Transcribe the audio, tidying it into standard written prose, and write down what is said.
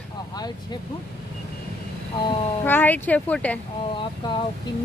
और height 6 foot और हाँ, हाइट 6 फुट है। और आपका।